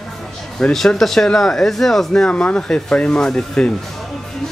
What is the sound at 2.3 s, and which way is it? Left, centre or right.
Speech, left.